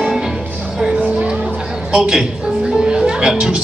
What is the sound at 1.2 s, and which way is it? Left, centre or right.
Music, centre.